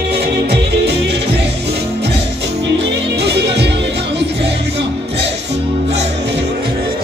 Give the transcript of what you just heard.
Música dinámica, música dinámica.